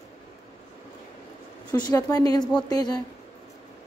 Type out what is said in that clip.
सुशिका, तुम्हारे नेल्स बहुत तेज हैं।